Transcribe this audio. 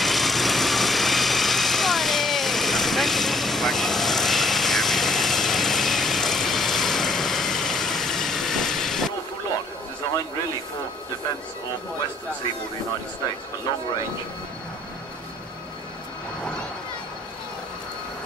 An awful lot. It's designed really for defense of the western seaboard of the United States for long range.